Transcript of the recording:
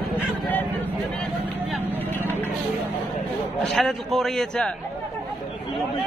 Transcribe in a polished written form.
شحال هاد القوريه تاع؟